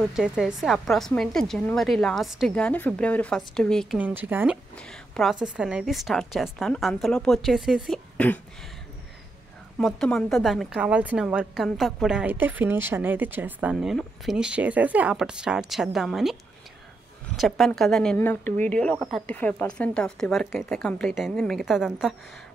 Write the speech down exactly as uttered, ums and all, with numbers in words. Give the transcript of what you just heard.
వచ్చేసేసి అప్రాక్సిమేట్ జనవరి లాస్ట్ కానీ ఫిబ్రవరి first week నుంచి కానీ ప్రాసెస్ అనేది స్టార్ట్ చేస్తాను. అంతలోపు వచ్చేసేసి మొత్తం అంతా దానికి కావాల్సిన వర్క్ అంతా కూడా అయితే ఫినిష్ అనేది చేస్తాను నేను. ఫినిష్ చేసేసి అప్పుడు స్టార్ట్ చేద్దామని చెప్పాను కదా నిన్నటి వీడియోలో. ఒక thirty five percent of the work అయితే కంప్లీట్ అయింది. మిగతాదంతా.